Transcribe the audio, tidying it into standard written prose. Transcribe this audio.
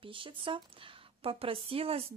Подписчица попросила.